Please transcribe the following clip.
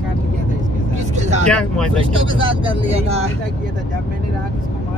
कर लिया था इसके साथ। किसके साथ? क्या मुआहदा किया के साथ कर लिया था? मुआहदा किया था जब मैंने रात इसको।